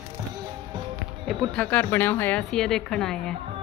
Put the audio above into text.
ایہہ پٹھا گھر بنیا ہویا سی، ایہہ دیکھن آئے آ۔